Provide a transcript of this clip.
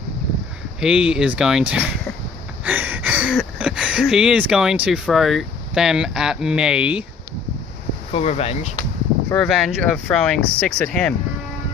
He is going to throw them at me. For revenge. For revenge of throwing 6 at him.